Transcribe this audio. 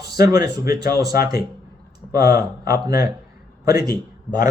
સર્વને શુભેચ્છાઓ સાથે આપને ફરીથી ભારત.